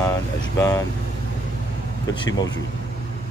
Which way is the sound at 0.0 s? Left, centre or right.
Centre.